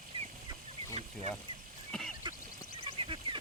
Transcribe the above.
ปูนเสือ